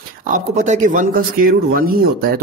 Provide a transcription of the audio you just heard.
आपको पता है कि 1 का स्क्वायर रूट 1 ही होता है। तो